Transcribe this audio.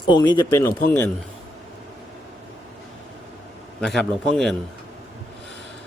องค์นี้จะเป็นหลวงพ่อเงิน นะครับ หลวงพ่อเงิน